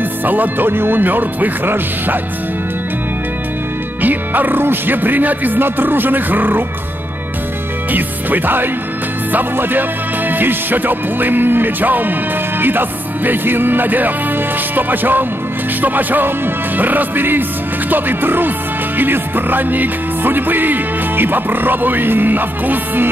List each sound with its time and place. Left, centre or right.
0.2 s music: right
4.0 s music: right
7.9 s music: right
9.3 s speech: right
15.8 s music: right